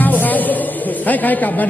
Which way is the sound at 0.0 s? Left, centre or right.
Left.